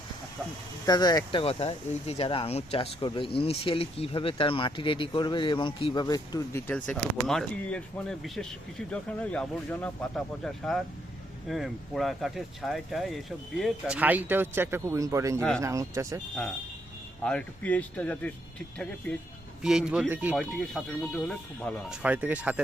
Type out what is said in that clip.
দাদা একটা কথা, এই যে যারা আঙুর চাষ করবে ইনিশিয়ালি কিভাবে তার মাটি রেডি করবে এবং কিভাবে একটু ডিটেলস একটু বলুন। মাটি এর মানে বিশেষ কিছু দরকার নয়, আবর্জনা, পাতা পচা সার, পোড়া কাঠের ছাই টাই এসব দিয়ে। ছাইটা হচ্ছে একটা খুব ইম্পর্টেন্ট জিনিস না আঙুর চাষের? হ্যাঁ, আর একটু পিএইচটা যাতে ঠিক থাকে, পিএইচ বলতে কি 6 থেকে 7-এর মধ্যে হলে খুব ভালো হয়। 6 থেকে 7-এর।